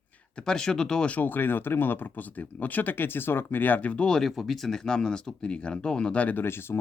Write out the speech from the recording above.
Тепер щодо того, що Україна отримала, про позитив. От що таке ці 40 мільярдів доларів, обіцяних нам на наступний рік гарантовано. Далі, до речі, сума.